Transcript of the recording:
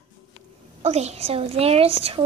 Okay, so there's